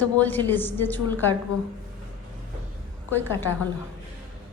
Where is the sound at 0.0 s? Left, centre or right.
Centre.